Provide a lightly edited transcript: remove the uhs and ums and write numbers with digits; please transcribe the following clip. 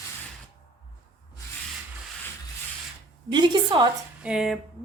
1-2 saat.